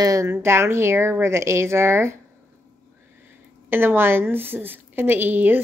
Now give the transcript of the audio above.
And down here where the A's are, and the ones, and the E's.